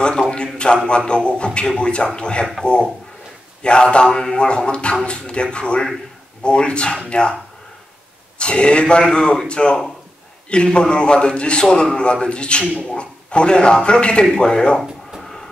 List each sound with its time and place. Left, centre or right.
0.8 s a man's voice: left
8.4 s a man's voice: left
14.8 s a sound: centre